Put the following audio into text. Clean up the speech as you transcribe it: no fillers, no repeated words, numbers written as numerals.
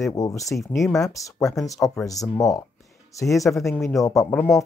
It will receive new maps, weapons, operators and more. So here's everything we know about Modern Warfare.